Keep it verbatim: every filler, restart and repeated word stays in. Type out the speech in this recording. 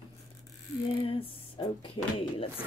Yes, okay, let's